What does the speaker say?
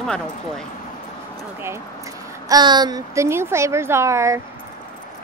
I don't play. Okay. The new flavors are.